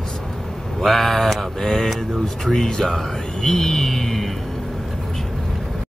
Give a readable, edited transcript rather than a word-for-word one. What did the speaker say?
Wow, man, those trees are huge.